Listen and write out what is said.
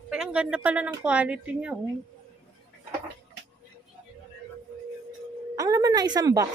Ay, ang ganda pala ng quality niya, oh. Ang laman ng isang box.